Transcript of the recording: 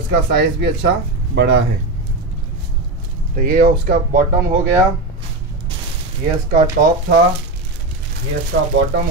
इसका साइज़ भी अच्छा बड़ा है। तो ये उसका बॉटम हो गया, ये इसका टॉप था, ये इसका बॉटम।